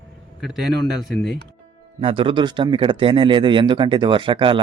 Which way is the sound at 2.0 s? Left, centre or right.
Right.